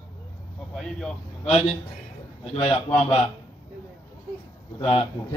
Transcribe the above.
Kwa hivyo mchungaji, najua ya kwamba.